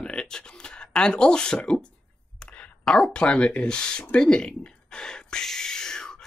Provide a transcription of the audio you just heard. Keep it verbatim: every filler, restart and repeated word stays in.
And also, our planet is spinning.